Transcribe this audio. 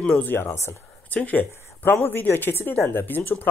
Mövzu yaransın. Çünki promo videoya keçid edəndə bizim üçün.